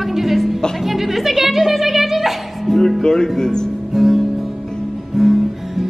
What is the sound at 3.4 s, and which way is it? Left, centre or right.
Speech, centre.